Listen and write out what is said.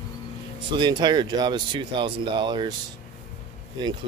So the entire job is $2,000. It includes